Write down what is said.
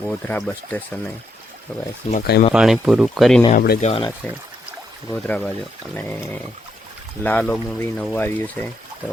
ગોધરા બસ સ્ટેશને. તો ગાઈસ, મકાઈમાં પાણી પૂરું કરીને આપણે જવાના છે ગોધરા બાજુ. અને લાલો મૂવી નવું આવ્યું છે તો.